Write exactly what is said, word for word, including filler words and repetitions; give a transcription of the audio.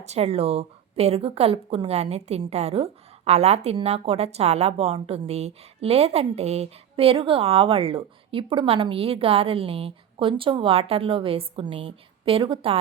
పచ్చడిలో పెరుగు కలుపుకుని కానీ తింటారు. అలా తిన్నా కూడా చాలా బాగుంటుంది. లేదంటే పెరుగు ఆవళ్ళు. ఇప్పుడు మనం ఈ గారెల్ని కొంచెం వాటర్లో వేసుకుని పెరుగు తా.